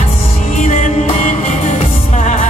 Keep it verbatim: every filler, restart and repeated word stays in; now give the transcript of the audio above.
I see that little smile.